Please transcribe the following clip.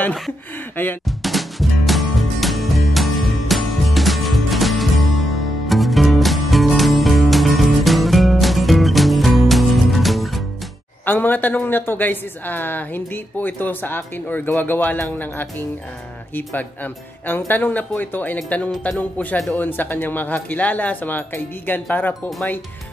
Ayan. Ang mga tanong na to guys is hindi po ito sa akin or gawa-gawa lang ng aking hipag. Ang tanong na po ito ay nagtanong-tanong po siya doon sa kanyang mga kakilala, sa mga kaibigan para po may